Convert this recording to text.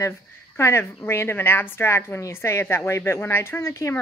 Kind of random and abstract when you say it that way, but when I turn the camera